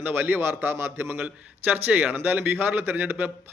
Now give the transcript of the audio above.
വലിയ വാർത്താ മാധ്യമങ്ങൾ ചർച്ച ചെയ്യുകയാണ്. എന്തായാലും ബീഹാറിലെ തെരഞ്ഞെടുപ്പ്